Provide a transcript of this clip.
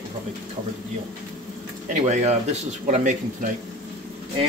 Probably cover the deal. Anyway, this is what I'm making tonight.